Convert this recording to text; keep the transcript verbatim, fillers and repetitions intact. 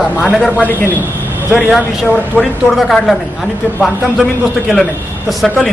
महानगरपालिकेने जर या विषयावर त्वरित तोडगा काढला नाही आणि ते बांधकाम जमीनदोस्त केलं नाही तर सकल.